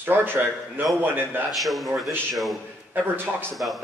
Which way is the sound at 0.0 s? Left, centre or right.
Right.